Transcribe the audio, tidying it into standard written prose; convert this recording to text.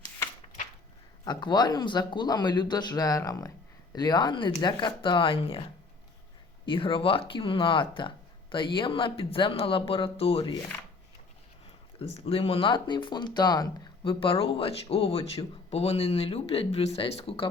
Акваріум з акулами-людожерами, ліани для катання, ігрова кімната, таємна підземна лабораторія, лимонадний фонтан, випаровувач овочів, бо вони не люблять брюссельську капусту.